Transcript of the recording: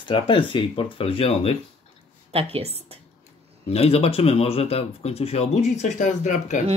Pensję i portfel zielonych. Tak jest. No i zobaczymy, może ta w końcu się obudzi coś ta zdrapka.